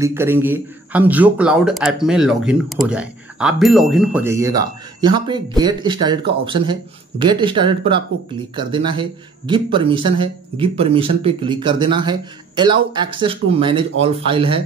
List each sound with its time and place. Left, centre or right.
0.0 s speech: centre
9.5 s speech: centre